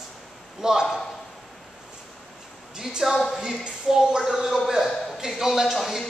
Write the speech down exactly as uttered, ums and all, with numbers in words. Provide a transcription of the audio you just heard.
Lock it. Detail, hip forward a little bit. Okay, don't let your hip